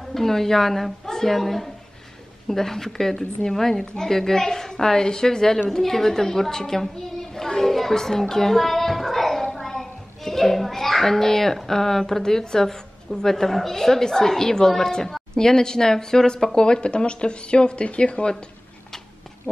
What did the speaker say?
Ну, Яна с Яной. Да, пока я тут снимаю, они тут бегают. А еще взяли вот такие вот огурчики. Вкусненькие. Такие. Они продаются в этом Собисе и в Walmart. Я начинаю все распаковывать, потому что все в таких вот...